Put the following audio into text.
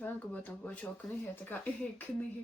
Бо я там побачила книги, я така: книги.